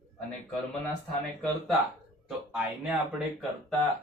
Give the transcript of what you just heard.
અને કર્મના સ્થાને કર્તા, તો આઈને આપણે કર્તા.